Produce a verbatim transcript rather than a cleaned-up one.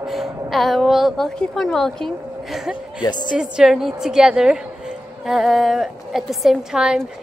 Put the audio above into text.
Uh, well, we'll keep on walking Yes. this journey together. Uh, at the same time.